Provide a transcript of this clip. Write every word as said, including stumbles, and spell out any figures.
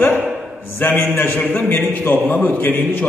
Zamin nashrda mening kitobim ham o'tgan yili.